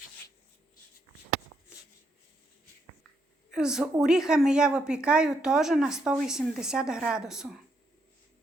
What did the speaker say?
З оріхами я випікаю теж на 180 градусів.